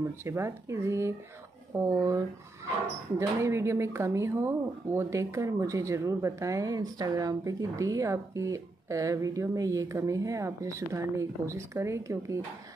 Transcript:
मुझसे बात कीजिए। और जो मेरी वीडियो में कमी हो वो देखकर मुझे ज़रूर बताएं इंस्टाग्राम पे कि दी आपकी वीडियो में ये कमी है, आप इसे सुधारने की कोशिश करें, क्योंकि।